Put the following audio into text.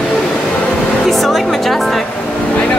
He's so like majestic. I know.